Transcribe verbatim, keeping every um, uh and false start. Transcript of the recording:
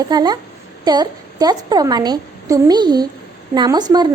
आला. तर त्याचप्रमाणे तुम्हीही नामस्मरण.